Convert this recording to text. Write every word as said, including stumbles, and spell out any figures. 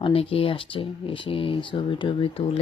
অনেকেই আসছে, এসে ছবি টবি তুলে।